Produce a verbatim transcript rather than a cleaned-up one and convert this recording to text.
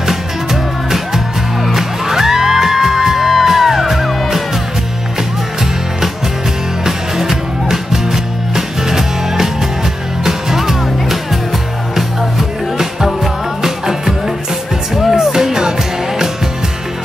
A book, a love, a books between us in your bed.